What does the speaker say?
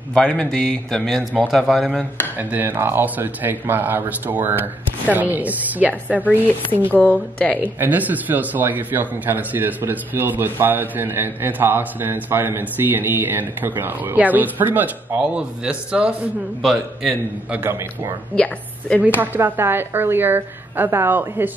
Vitamin D, the men's multivitamin, and then I also take my iRestore gummies. Yes, every single day. And this is filled, so like if y'all can kind of see this, but it's filled with biotin and antioxidants, vitamin C and E, and coconut oil. Yeah, so it's pretty much all of this stuff, but in a gummy form. Yes, and we talked about that earlier about his